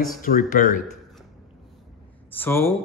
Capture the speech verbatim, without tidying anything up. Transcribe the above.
To repair it. So.